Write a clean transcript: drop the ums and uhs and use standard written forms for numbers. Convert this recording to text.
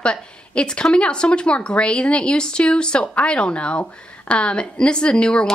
But it's coming out so much more gray than it used to, so I don't know. And this is a newer one.